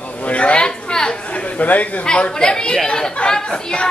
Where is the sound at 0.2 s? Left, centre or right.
Left.